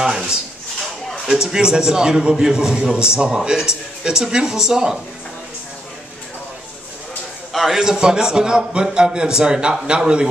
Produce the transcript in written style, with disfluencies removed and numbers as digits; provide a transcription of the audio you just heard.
Times. It's a beautiful song. That's a beautiful, beautiful, beautiful song. It's a beautiful song. All right, here's a fun song. But I'm sorry, not really.